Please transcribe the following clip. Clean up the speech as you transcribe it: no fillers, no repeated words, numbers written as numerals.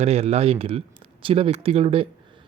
അങ്ങനെയല്ല എങ്കിൽ ചില വ്യക്തികളുടെ.